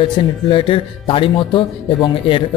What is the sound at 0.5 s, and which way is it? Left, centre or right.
Speech, left.